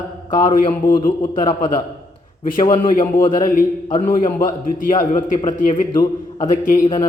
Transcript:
Car ಎಂಬುದು ಉತ್ತರ ಪದ. ವಿಷವನ್ನು ಎಂಬುದರಲ್ಲಿ ಅನ್ನು ಎಂಬ ದ್ವಿತೀಯ ವಿಭಕ್ತಿ ಪ್ರತ್ಯಯವಿದ್ದು ಅದಕ್ಕೆ ಇದನ್ನು.